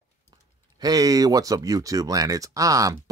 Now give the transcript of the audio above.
Hey, what's up, YouTube land? It's I'm.